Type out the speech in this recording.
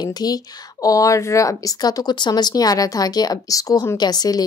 थी और अब इसका तो कुछ समझ नहीं आ रहा था कि अब इसको हम कैसे ले।